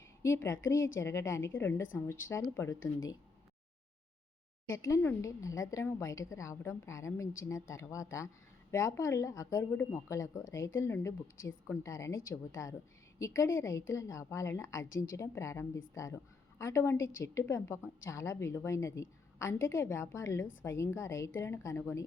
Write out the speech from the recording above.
ఈ ప్రక్రియ జరగడానికి 2 సంవత్సరాలు పడుతుంది. చెట్ల నుండి నల్లద్రవం బయటకు రావడం ప్రారంభించిన తర్వాత వ్యాపారులు అగర్వుడ్ మొక్కలకు రైతుల నుండి బుక్ చేసుకుంటారని చెబుతారు. ఇక్కడే రైతుల లాభాలను ఆర్జించడం ప్రారంభిస్తారు. అటువంటి చెట్టు పెంపకం చాలా విలువైనది. అందుకే వ్యాపారులు స్వయంగా రైతులను కనుగొని.